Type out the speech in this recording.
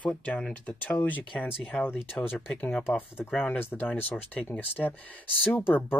Foot down into the toes. You can see how the toes are picking up off of the ground as the dinosaur's taking a step. Super.